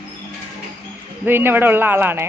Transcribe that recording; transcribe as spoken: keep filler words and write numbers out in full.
ഇത് പിന്നെ ഇവിടെ ഉള്ള ആളാണേ.